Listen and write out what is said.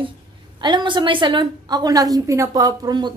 Alam mo sa may salon, ako laging pinapapromote.